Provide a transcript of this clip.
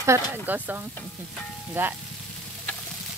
Gosong. Enggak.